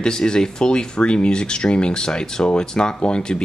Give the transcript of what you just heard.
This is a fully free music streaming site, so it's not going to be